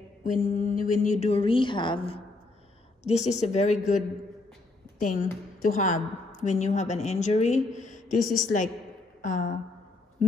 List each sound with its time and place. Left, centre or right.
0.2 s a woman's voice: left